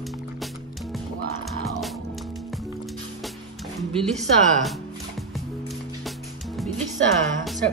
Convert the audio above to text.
Wow. Ang bilis ah. Bilis ah. Sarap.